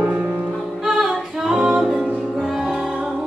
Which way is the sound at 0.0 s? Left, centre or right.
Centre.